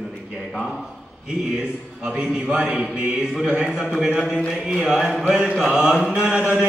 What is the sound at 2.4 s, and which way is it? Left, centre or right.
Mantra, right.